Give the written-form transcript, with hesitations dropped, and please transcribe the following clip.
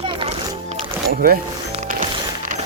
어, 그래?